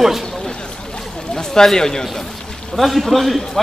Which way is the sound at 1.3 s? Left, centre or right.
Centre.